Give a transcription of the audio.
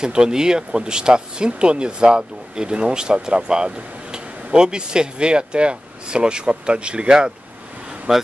Sintonia, quando está sintonizado, ele não está travado. Observei até, o osciloscópio está desligado, mas